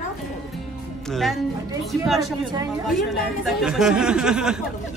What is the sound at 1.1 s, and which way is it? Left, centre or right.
Speech, centre.